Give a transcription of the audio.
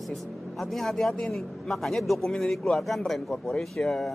Artinya hati-hati nih. Makanya dokumen yang dikeluarkan Rand Corporation.